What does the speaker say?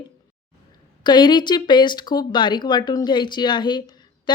कैरीची पेस्ट खूप बारीक वाटून घ्यायची आहे.